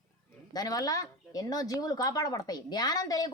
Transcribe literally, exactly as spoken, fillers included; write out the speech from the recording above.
దానివల్ల ఎన్నో జీవులు కాపాడబడతాయి. ధ్యానం తెలియ.